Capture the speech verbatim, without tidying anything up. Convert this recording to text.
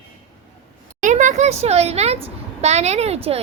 মাখা শোল মাছ বানানোর জন্য।